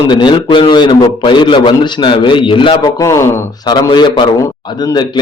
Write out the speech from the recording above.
இந்த நெல் குலை நோய் நம்ம பயிர்ல வந்துருச்சுனாவே எல்லா பக்கம் சரமாரியா பரவும். அது இந்த.